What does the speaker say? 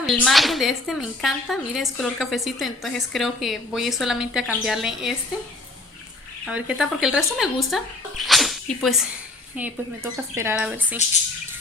El margen de este me encanta, mire, es color cafecito, entonces creo que voy solamente a cambiarle este. A ver qué tal, porque el resto me gusta. Y pues me toca esperar a ver si.